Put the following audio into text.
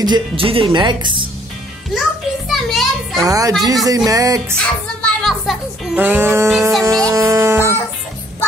DJ Max? Não, Pizza Max. Ah, DJ Max. Essa vai passar. Ah.